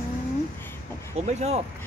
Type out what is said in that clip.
ผมไม่ชอบ